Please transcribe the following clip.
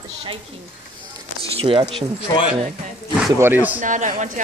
The shaking. It's just reaction. Try it. Yeah. Okay. It's the body's. No, I don't want to.